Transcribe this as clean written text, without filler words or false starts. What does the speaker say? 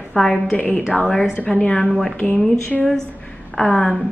$5 to $8 depending on what game you choose.